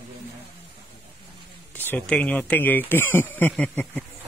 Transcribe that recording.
Syuting nyuting ya iki.